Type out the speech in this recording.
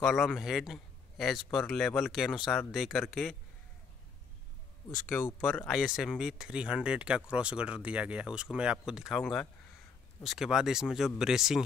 Column head as per level के अनुसार दे करके उसके ऊपर ISMB 300 का क्रॉस गर्डर दिया गया है, उसको मैं आपको दिखाऊंगा। उसके बाद इसमें जो ब्रेसिंग।